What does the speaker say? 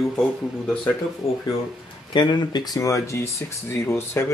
How to do the setup of your Canon Pixma G607